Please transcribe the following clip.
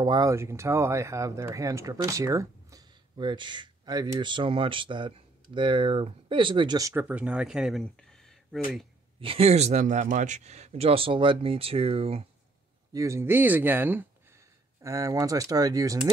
A while, as you can tell, I have their hand strippers here, which I've used so much that they're basically just strippers now. I can't even really use them that much, which also led me to using these again. And once I started using